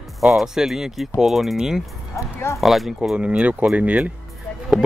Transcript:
Ó, o selinho aqui colou em mim. O Aladim colou em mim, eu colei nele. Ficou